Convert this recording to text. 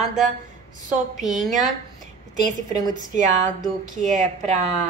Sopinha. Tem esse frango desfiado que é pra